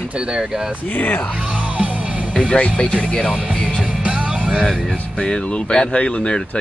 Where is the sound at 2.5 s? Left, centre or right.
Left.